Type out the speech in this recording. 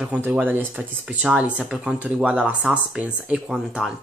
Per quanto riguarda gli effetti speciali, sia per quanto riguarda la suspense e quant'altro.